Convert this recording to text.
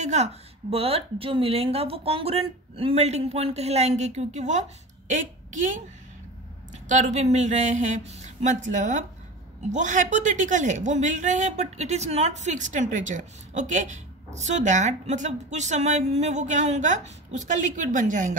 But जो मिलेगा वो congruent melting point कहलाएंगे, क्योंकि वो एक ही कर्व में मिल रहे हैं। मतलब वो हाइपोथेटिकल है, वो मिल रहे हैं but it is not fix temperature. Okay, so that मतलब कुछ समय में वो क्या होगा, उसका लिक्विड बन जाएगा।